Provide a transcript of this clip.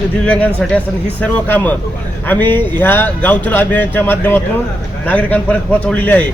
दिव्यांगांसाठी असेल, ही सर्व कामं आम्ही ह्या गावचलो अभियानाच्या माध्यमातून नागरिकांपर्यंत पोहोचवलेली आहे.